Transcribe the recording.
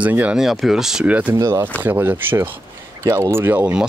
Geleni yapıyoruz. Üretimde de artık yapacak bir şey yok. Ya olur ya olmaz.